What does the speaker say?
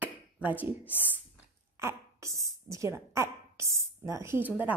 và chữ S, X, được chưa nào? X. Đó, khi chúng ta đọc.